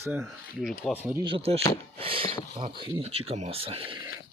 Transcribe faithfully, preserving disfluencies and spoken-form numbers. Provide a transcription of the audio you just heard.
Це дуже класно ріже теж. Так, і чикамаса.